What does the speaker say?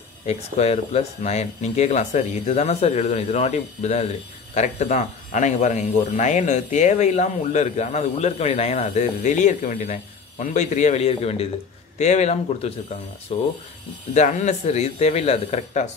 X square plus 9. நீங்கள் கேட்கலாம், sir இது தானே சார் எழுதணும், இது வாட்டி இப்படி தான் எழுதுறீங்க. கரெக்டு தான். ஆனால் இங்கே பாருங்கள், இங்கே ஒரு 9 தேவையில்லாமல் உள்ளே இருக்குது. ஆனால் அது உள்ளே இருக்க வேண்டிய 9, அது வெளியே இருக்க வேண்டிய 9, 1/3 வெளியே இருக்க வேண்டியது தேவையில்லாமல் கொடுத்து வச்சுருக்காங்க. ஸோ இது அன்னெசரி, இது தேவையில்லாது, கரெக்டாக.